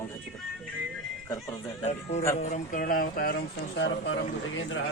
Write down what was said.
ಕರ್ಪೂರದ. ಕರ್ಪೂರಗೌರಂ ಕರುಣಾವತಾರಂ ಸಂಸಾರ ಪಾರಂ ಭುಜಗೇಂದ್ರ.